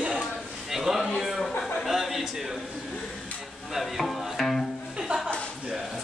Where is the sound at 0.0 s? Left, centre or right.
Right.